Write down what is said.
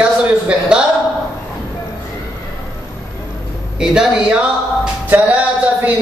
كسر يصبح ضرب. إذن هي 3 في.